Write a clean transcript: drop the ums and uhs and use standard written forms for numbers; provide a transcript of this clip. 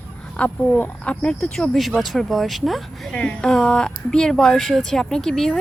আপু, আপনার তো 24 বছর বয়স না? হ্যাঁ। বিয়ের বয়স হয়েছে, আপনার কি বিয়ে?